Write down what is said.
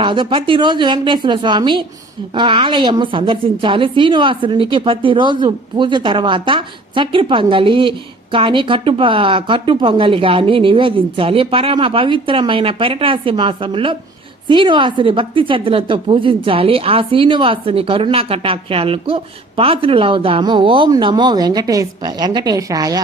ప్రతిరోజు వెంకటేశ్వర స్వామి ఆలయము సందర్శించాలి. శ్రీనివాసునికి ప్రతిరోజు పూజ తర్వాత చక్కెర పొంగలి కానీ కట్టు పొంగలి కానీ నివేదించాలి. పరమ పవిత్రమైన పెరటాసి మాసంలో శ్రీనివాసుని భక్తి శ్రద్ధలతో పూజించాలి. ఆ శ్రీనివాసుని కరుణా కటాక్షాలకు పాత్రులవుదాము. ఓం నమో వెంకటేశాయ.